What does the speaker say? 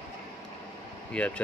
ये आप।